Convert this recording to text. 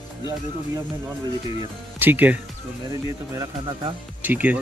भैया देखो भैया, मैं नॉन वेजिटेरियन हूँ। ठीक है। तो मेरे लिए तो मेरा खाना था। ठीक है।